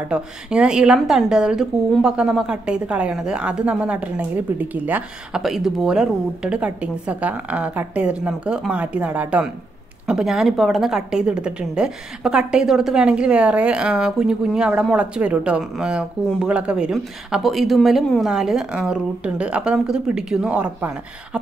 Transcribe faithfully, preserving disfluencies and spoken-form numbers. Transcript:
കേട്ടോ. ഇങ്ങനെ ഇളം തണ്ട്, അതായത് കൂമ്പൊക്കെ നമ്മൾ കട്ട് ചെയ്ത് കളയണത്, അത് നമ്മൾ നട്ടിട്ടുണ്ടെങ്കിൽ പിടിക്കില്ല. അപ്പോൾ ഇതുപോലെ റൂട്ടഡ് കട്ടിങ്സൊക്കെ കട്ട് ചെയ്തിട്ട് നമുക്ക് മാറ്റി നടാം കേട്ടോ. അപ്പോൾ ഞാനിപ്പോൾ അവിടെ നിന്ന് കട്ട് ചെയ്തെടുത്തിട്ടുണ്ട്. അപ്പോൾ കട്ട് ചെയ്ത് കൊടുത്ത് വേണമെങ്കിൽ വേറെ കുഞ്ഞു കുഞ്ഞു അവിടെ മുളച്ച് വരും കേട്ടോ, കൂമ്പുകളൊക്കെ വരും. അപ്പോൾ ഇതുമ്മൽ മൂന്നാല് റൂട്ടുണ്ട്. അപ്പോൾ നമുക്കിത് പിടിക്കുമെന്ന് ഉറപ്പാണ്.